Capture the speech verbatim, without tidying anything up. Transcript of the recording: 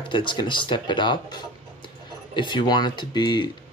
That's gonna step it up. If you want it to be